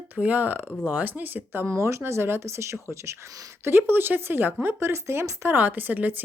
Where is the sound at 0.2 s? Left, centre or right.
Right.